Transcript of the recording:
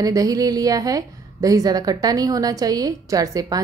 मैंने दही ले लिया है। दही ज़्यादा खट्टा नहीं होना चाहिए। 4 से 5।